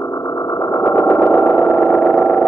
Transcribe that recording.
(no speech)